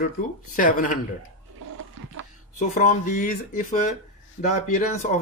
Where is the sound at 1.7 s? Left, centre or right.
Right.